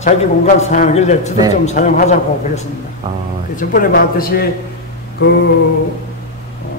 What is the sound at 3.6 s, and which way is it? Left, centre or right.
Speech, left.